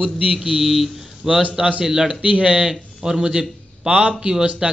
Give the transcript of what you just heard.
बुद्धि की व्यवस्था से लड़ती है और मुझे पाप की व्यवस्था।